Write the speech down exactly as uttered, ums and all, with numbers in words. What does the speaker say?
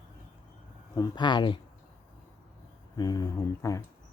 ห่มผ้าเลย ห่มผ้า